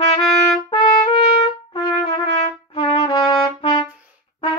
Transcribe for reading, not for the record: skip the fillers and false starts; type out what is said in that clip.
(no speech)